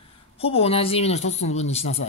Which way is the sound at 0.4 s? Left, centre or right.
Centre.